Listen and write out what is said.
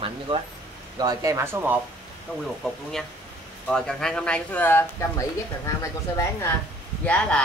Mạnh nha cô bác. Rồi cây mã số 1 nó nguyên một cục luôn nha. Rồi cần thang hôm nay cam Mỹ ghép cần thang hôm nay con sẽ bán giá là.